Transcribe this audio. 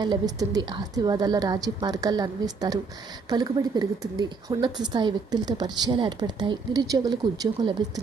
లభిస్తుంది. ఆస్తి వివాదాల్లో రాజీ మార్గాల్లో అన్వయిస్తారు. పలుకుబడి పెరుగుతుంది. ఉన్నత స్థాయి వ్యక్తులతో పరిచయాలు ఏర్పడతాయి. నిరుద్యోగులకు ఉద్యోగం లభిస్తుంది.